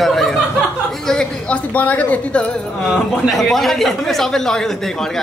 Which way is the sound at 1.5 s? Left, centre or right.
Left.